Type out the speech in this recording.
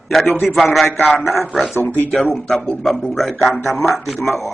ญาติโยมที่ฟังรายการนะ ประสงค์ที่จะร่วมทำบุญบำรุงรายการธรรมะที่อาตมาออก